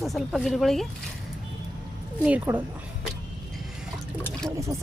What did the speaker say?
ಸ್ವಲ್ಪ ಗಿಡಗಳಿಗೆ ನೀರು ಕೊಡೋದು. ಹಾಗೆ.